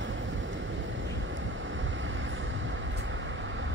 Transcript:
(no speech)